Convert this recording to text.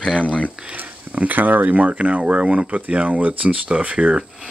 Paneling. I'm kind of already marking out where I want to put the outlets and stuff here.